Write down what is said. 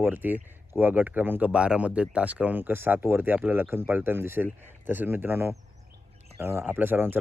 वरती किंवा गट क्रमांक 12मध्ये तास क्रमांक 7वरती आपला लखन पळताना दिसेल. तसेच मित्रांनो, आपल्या सर्वांचा.